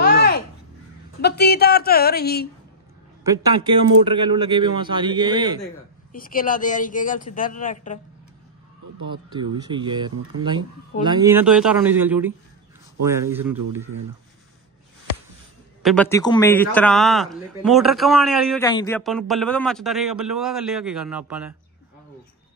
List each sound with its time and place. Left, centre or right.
0.0 s crow: left
1.2 s speech: left
4.1 s a man's voice: centre
6.1 s speech: left
9.1 s a man's voice: centre
15.8 s a man's voice: centre